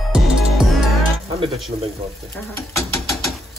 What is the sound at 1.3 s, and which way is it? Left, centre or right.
Speech, right.